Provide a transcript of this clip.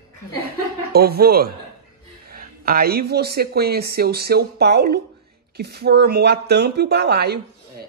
Ô, vô, aí você conheceu o seu Paulo, que formou a tampa e o balaio. É.